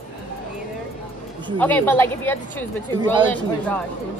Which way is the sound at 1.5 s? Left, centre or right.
Centre.